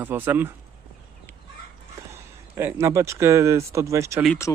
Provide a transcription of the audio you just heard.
Nawozem. Na beczkę 120 litrów.